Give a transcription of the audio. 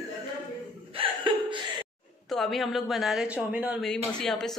तो अभी हम लोग बना रहे चाउमीन और मेरी मौसी यहाँ पे।